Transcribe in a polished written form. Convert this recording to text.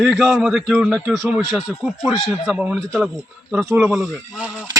এই গাঁয়ের মধ্যে কেউ না কেউ সমস্যা আছে, খুব পরিশ্রম, আমার মনে যেতে লাগবো। তোরা চল আমার লগে।